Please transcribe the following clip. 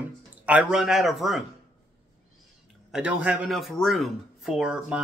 I run out of room. I don't have enough room for my